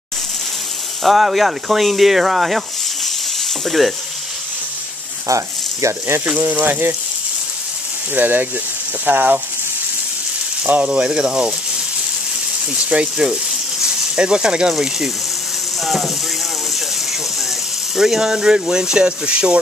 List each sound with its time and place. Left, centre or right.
1.0 s speech: centre
3.6 s speech: centre
6.4 s speech: right
8.1 s speech: right
10.9 s speech: right
13.0 s speech: right
15.8 s speech: centre
17.9 s speech: centre